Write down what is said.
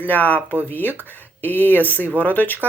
Для повік і сивороточка.